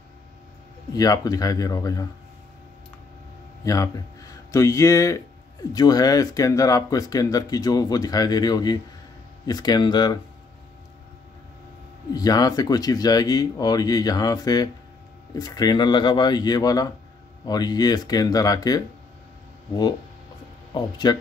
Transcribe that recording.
ये आपको दिखाई दे रहा होगा यहाँ पे। तो ये जो है इसके अंदर आपको इसके अंदर की जो वो दिखाई दे रही होगी, इसके अंदर यहाँ से कोई चीज़ जाएगी और ये यहाँ से स्ट्रेनर लगा हुआ है ये वाला, और ये इसके अंदर आके वो ऑब्जेक्ट।